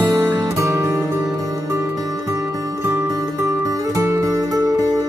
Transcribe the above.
(no speech)